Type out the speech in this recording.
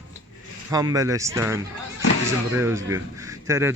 Hambeles'ten, bizim buraya özgü.